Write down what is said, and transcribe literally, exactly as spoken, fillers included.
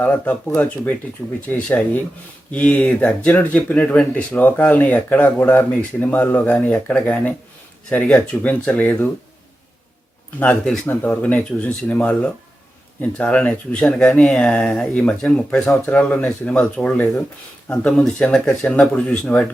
చాలా తప్పుగా చూపెట్టి చూపించేశాయి. ఈ అర్జునుడు చెప్పినటువంటి శ్లోకాలని ఎక్కడా కూడా మీ సినిమాల్లో కానీ ఎక్కడ కానీ సరిగా చూపించలేదు. నాకు తెలిసినంతవరకు నేను చూసిన సినిమాల్లో నేను చాలా నేను చూశాను, కానీ ఈ మధ్యన ముప్పై సంవత్సరాల్లో నేను సినిమాలు చూడలేదు. అంతకుముందు చిన్న చిన్నప్పుడు చూసిన వాటి.